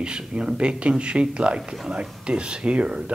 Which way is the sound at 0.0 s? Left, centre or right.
Right.